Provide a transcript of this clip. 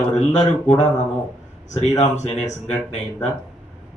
ಅವರೆಲ್ಲರಿಗೂ ಕೂಡ ನಾನು ಶ್ರೀರಾಮ್ ಸೇನೆ ಸಂಘಟನೆಯಿಂದ.